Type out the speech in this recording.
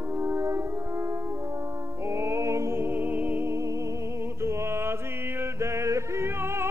O muto asil del.